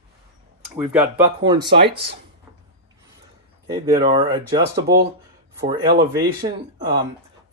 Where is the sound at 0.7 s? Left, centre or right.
Centre.